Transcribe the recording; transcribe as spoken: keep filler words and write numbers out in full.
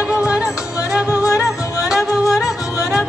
Whatever, whatever, whatever, whatever, whatever, whatever.